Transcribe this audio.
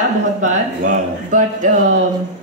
बहुत बार। Wow. But.